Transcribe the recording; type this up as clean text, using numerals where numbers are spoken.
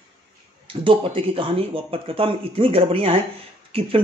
दो पत्ते की कहानी व पटकथा में इतनी गड़बड़ियां हैं कि फिल्म।